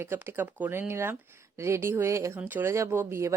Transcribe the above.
Makeup take up করে নিলাম, ready হয়ে এখন চলে যাব বিয়ে।